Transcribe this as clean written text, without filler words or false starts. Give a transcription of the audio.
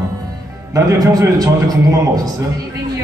나디아 평소에 저한테 궁금한 거 없었어요? Anything you